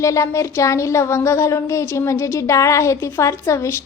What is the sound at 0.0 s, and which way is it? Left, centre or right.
A woman's voice, left.